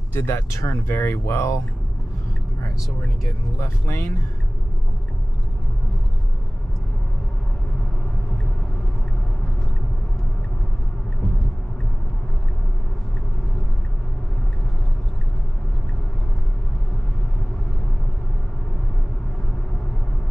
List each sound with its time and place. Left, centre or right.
0.1 s speech: left
3.5 s speech: left